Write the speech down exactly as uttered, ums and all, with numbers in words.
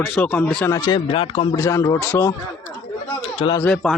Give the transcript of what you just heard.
Road show competition আছে, বিরাট competition, road show চলে আসবে।